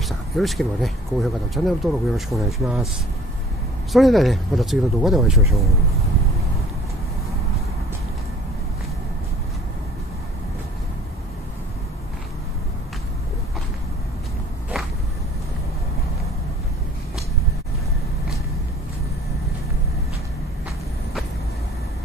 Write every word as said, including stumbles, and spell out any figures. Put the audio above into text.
した。よろしければね、高評価とチャンネル登録よろしくお願いします。それではね、また次の動画でお会いしましょう。